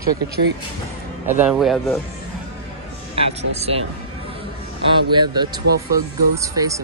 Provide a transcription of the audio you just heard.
Trick or Treat. And then we have the actual Sam. We have the 12-foot ghost face.